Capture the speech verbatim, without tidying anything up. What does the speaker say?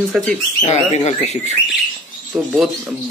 का चिक्स। हाँ, बंगाल का चिक्स। तो बहुत।